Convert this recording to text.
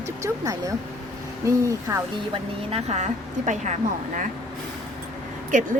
จุ๊บๆหน่อยเร็ว นี่ข่าวดีวันนี้นะคะ ที่ไปหาหมอนะ เกล็ดเลือด